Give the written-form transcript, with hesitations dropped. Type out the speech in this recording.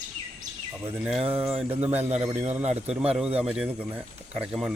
അപ്പോൾ ഇതിന്റെ ഒന്ന് മേൽ നടപടി എന്ന് പറഞ്ഞാൽ അടുത്തൊരു മരവും ഇതേമാതിരി നിൽക്കുന്നത് കടയ്ക്ക് മണ്ണ്.